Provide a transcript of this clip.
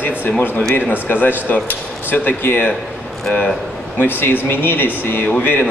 Можно уверенно сказать, что все-таки мы все изменились и уверенно.